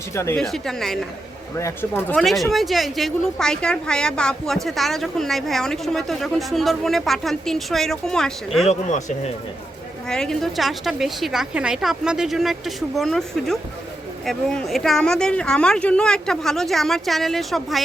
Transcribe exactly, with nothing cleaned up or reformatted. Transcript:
বেশিটা নেই না। বেশিটা নেয় না। আমরা একশো পঞ্চাশ। অনেক সময় যে যেগুলো পাইকার ভাইয়া বা আপু আছে, তারা যখন নাই ভাইয়া, অনেক সময় তো যখন সুন্দরবনে পাঠান তিনশো এরকমও আসে না? এরকমও আসে, হ্যাঁ হ্যাঁ। ভাইয়া কিন্তু চার্জটা বেশি রাখে না। এটা আপনাদের জন্য একটা সুবর্ণ সুযোগ এবং এটা আমাদের আমার জন্য একটা ভালো যে আমার চ্যানেলের সব ভাই।